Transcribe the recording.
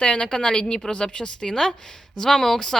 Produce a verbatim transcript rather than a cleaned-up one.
Вітаю на каналі Дніпрозапчастина. З вами Оксана.